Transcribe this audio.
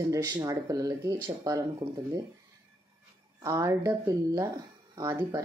Generation ఆడపిల్లలకి చెప్పాలనుకుంటుంది. ఆడపిల్ల ఆది.